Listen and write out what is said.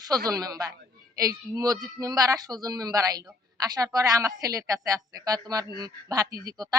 Sujan member, এই Majid member আর Sujan member আইলো। আসার পরে আমার ছেলের কাছে আসছে, কয় তোমার ভাতিজি কোথায়?